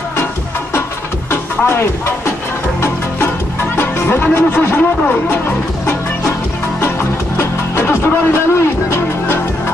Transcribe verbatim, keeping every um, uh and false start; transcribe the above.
Hai! Vedem Neluțu Juniorul! Pentru surorile lui!